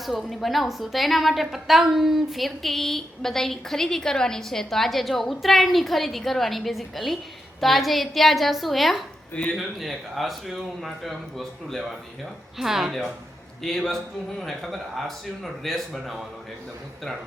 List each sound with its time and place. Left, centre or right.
0.0 s a woman's voice: centre
9.3 s speech: centre
9.6 s a woman's voice: centre